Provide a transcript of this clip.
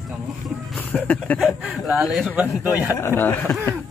Lalo yung banto yan.